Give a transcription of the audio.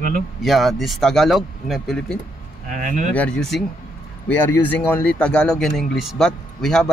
Tagalog? Yeah, this Tagalog in the Philippines. We are using only Tagalog and English, but we have